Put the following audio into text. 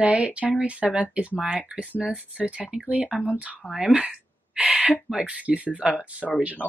Today, January 7th, is my Christmas, so technically I'm on time. My excuses are so original.